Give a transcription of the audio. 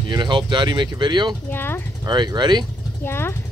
You going to help Daddy make a video? Yeah. All right, ready? Yeah.